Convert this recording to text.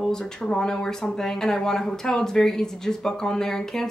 Or Toronto or something, and I want a hotel, it's very easy to just book on there and cancel.